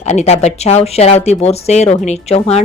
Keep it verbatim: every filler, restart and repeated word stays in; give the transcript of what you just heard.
Anita Bachhav, Sharavati Borse, Rohini Chauhan.